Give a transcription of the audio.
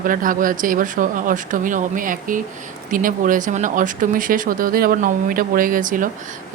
ঢাক বাজাচ্ছে। এবার অষ্টমী নবমী একই দিনে পড়েছে, মানে অষ্টমী শেষ হতে হতেই আবার নবমীটা পড়ে গেছিলো।